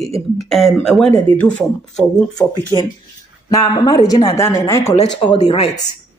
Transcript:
When they do for pikin, now Mama Regina Daniels I collect all the rights.